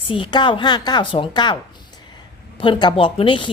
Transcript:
49 59 29 เพิ่นก็บอกอยู่ในคลิป